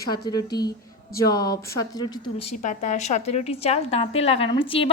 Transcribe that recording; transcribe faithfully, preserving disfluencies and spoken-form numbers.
সতেরোটি যব, সতেরোটি তুলসী পাতা, সতেরোটি চাল দাঁতে লাগানো, মানে।